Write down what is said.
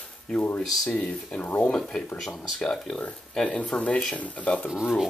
You will receive enrollment papers on the scapular and information about the rule.